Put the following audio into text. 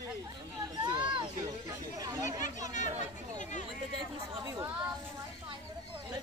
বলতে চাইছি সবই ওর।